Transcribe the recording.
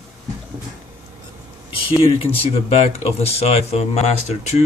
Here you can see the back of the Scythe Master 2.